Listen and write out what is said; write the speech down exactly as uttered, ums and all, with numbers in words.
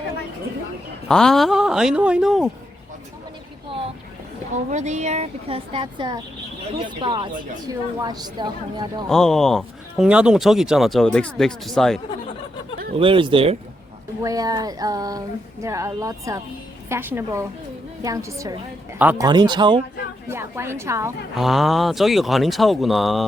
아, I know, I know. So many people over there because that's a good spot to watch the Hongyadong. 어, 어. 홍야동 저기 있잖아. 저 next next side. Where is there? Where um, there are lots of fashionable youngsters. 아, 관인차오? Yeah, Guanyinqiao. 아, 저기가 관인차오구나.